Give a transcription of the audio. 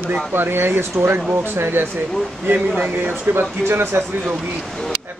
देख पा रहे हैं ये स्टोरेज बॉक्स हैं जैसे, ये मिलेंगे। उसके बाद किचन एसेसरीज होगी।